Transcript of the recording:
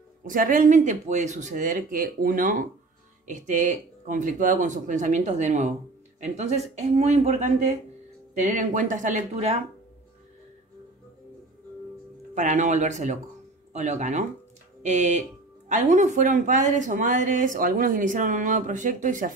O sea, realmente puede suceder que uno esté conflictuado con sus pensamientos de nuevo. Entonces es muy importante tener en cuenta esta lectura para no volverse loco o loca, ¿no? Algunos fueron padres o madres, o algunos iniciaron un nuevo proyecto y se